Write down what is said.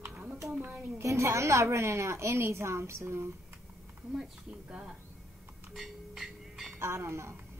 I'm gonna go mining. I'm not running out anytime soon. How much do you got? I don't know.